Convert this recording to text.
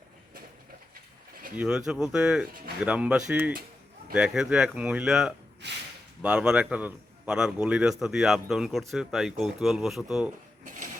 কি হয়েছে বলতে, গ্রামবাসী দেখে যে এক মহিলা বারবার একটা পাড়ার গলি রাস্তা দিয়ে আপ ডাউন করছে, তাই কৌতূহলবশত।